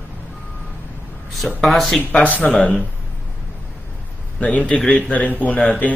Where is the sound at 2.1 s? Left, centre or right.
Left.